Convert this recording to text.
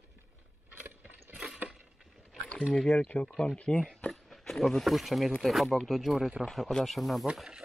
Takie niewielkie okonki, bo wypuszczę je tutaj obok do dziury, trochę odaszem na bok.